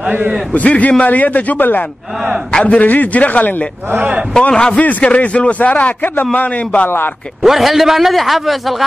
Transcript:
Wasiirkii maaliyadda Jubbaland Cabdirashiid Jire Qalinle oon xafiiska ra'iisul wasaaraha ka dhammaanayn baa la arkay. War xildhibaanadii xaafis.